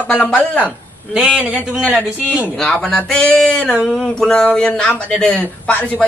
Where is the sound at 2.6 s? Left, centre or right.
Centre.